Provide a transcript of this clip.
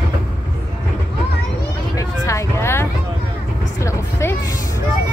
Big tiger. This little fish.